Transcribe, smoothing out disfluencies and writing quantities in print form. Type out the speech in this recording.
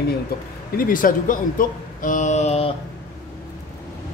Ini bisa juga untuk.